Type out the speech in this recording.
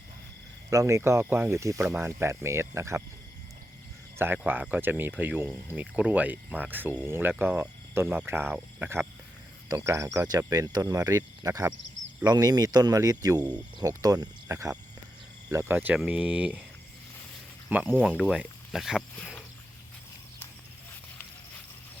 ร่องนี้ก็กว้างอยู่ที่ประมาณ 8 เมตรนะครับ ซ้ายขวาก็จะมีพยุง มีกล้วยหมากสูง และก็ต้นมะพร้าวนะครับ ตรงกลางก็จะเป็นต้นมะริดนะครับร่องนี้มีต้นมะริดอยู่ 6 ต้นนะครับ แล้วก็จะมีมะม่วงด้วยนะครับ